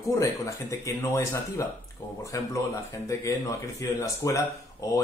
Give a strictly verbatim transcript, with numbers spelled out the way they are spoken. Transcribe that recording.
Ocurre con la gente que no es nativa, como por ejemplo la gente que no ha crecido en la escuela o